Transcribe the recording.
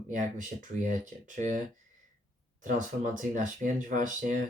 Jak wy się czujecie? Czy transformacyjna śmierć właśnie,